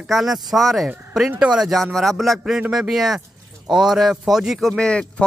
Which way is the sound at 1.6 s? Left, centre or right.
Centre.